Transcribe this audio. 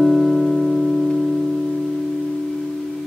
(no speech)